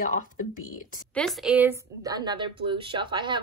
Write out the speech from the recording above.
Off the beat. This is another blue shelf. I have